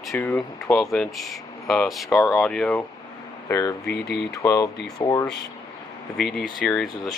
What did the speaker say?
Two 12-inch Skar Audio. They're VD12D4s. The VD series is a